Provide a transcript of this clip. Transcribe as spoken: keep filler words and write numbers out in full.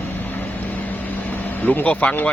หลุมเขาฝังไว้